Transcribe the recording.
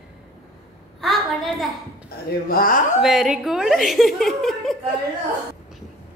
हा, बटाटा. अरे वा. Very good. कळलं.